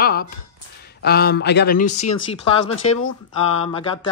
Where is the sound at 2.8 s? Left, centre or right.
Centre.